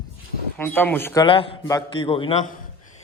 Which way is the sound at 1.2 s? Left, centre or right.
Centre.